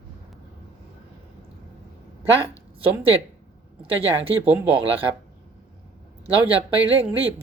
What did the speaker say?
พระสมเด็จ ก็อย่างที่ผมบอกล่ะครับ เราอย่าไปเร่งรีบ